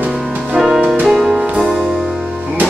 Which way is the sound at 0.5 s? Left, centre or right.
Centre.